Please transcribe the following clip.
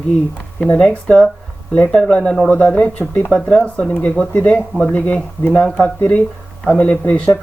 ಇನ್ನು ನೆಕ್ಸ್ಟ್ ಲೆಟರ್ಗಳನ್ನು ನೋಡೋದಾದರೆ ಚುಟ್ಟಿ ಪತ್ರ. ಸೊ ನಿಮಗೆ ಗೊತ್ತಿದೆ, ಮೊದಲಿಗೆ ದಿನಾಂಕ ಹಾಕ್ತೀರಿ, ಆಮೇಲೆ ಪ್ರೇಷಕ.